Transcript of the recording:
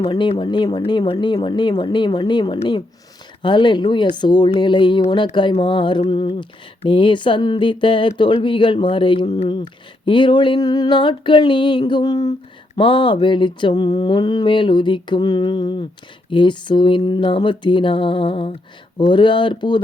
மன்னி மன்னி மன்னி மன்னி மன்னி மன்னி மன்னி மன்னி. அல்லேலூயா. சூழ்நிலை உனக்காய் மாறும், நீ சந்தித்த தோல்விகள் மறையும், இருளின் நாட்கள் நீங்கும், மாவெளிச்சம் உன்மேல் உதிக்கும். இயேசுவின் நாமத்தினா ஒரு அற்புத.